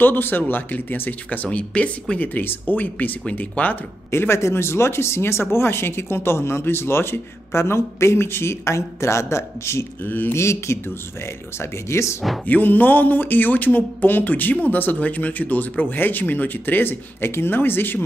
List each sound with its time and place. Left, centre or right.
0.0 s speech: left; by 2.1 s centre
2.1 s speech: left
4.1 s speech: left
10.0 s speech: left
10.3 s speech: left
12.4 s speech: left